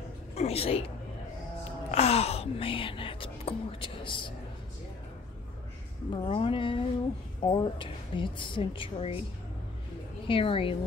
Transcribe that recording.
Let me see. Oh man, that's gorgeous. Murano Art Mid-Century. Henry.